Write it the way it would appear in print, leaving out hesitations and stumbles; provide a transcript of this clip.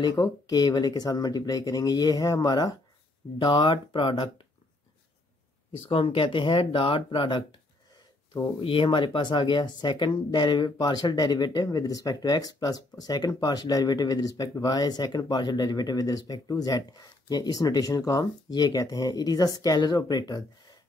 को के वाले के साथ मल्टीप्लाई करेंगे। ये है हमारा डॉट प्रोडक्ट, इसको हम कहते हैं डॉट प्रोडक्ट। तो ये हमारे पास आ गया second partial derivative with respect to x plus second partial derivative with respect to y, second partial derivative with respect to z। ये इस नोटेशन को हम ये कहते हैं। It is a scalar operator.